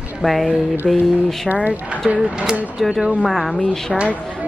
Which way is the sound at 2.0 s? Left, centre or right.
Right.